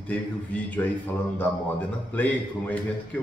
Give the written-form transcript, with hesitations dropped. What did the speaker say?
Teve o vídeo aí falando da Modena Play, foi um evento que eu